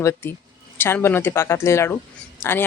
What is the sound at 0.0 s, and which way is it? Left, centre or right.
Speech, centre.